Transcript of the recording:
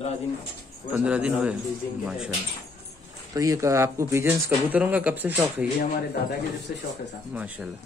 15 दिन हुए माशाअल्लाह। तो ये आपको पिजन्स कबूतरों का कब से शौक है? ये हमारे दादा के जब से शौक है साहब। माशाअल्लाह।